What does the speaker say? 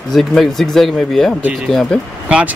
Zigzag में भी है, आप देख सकते हैं यहाँ पे। कांच।